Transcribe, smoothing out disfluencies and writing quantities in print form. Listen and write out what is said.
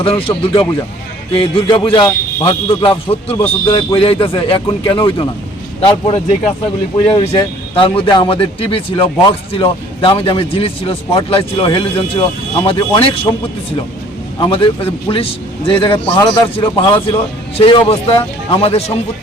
প্রধান উৎসব দুর্গাপূজা। তো এই দুর্গাপূজা ভারত ক্লাব 70 বছর ধরে কইরা আইতাছে, এখন কেন হইতো না? তারপরে যে কাজটাগুলি পড়ে রয়েছে তার মধ্যে আমাদের টিভি ছিল, বক্স ছিল, দামি দামি জিনিস ছিল, স্পটলাইট ছিল, হেলোজেন ছিল, আমাদের অনেক সম্পত্তি ছিল। আমাদের পুলিশ যে জায়গায় পাহারাদার ছিল, পাহারা ছিল, সেই অবস্থা আমাদের সম্পত্তি।